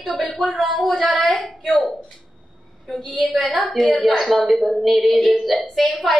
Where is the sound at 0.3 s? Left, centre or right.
Left.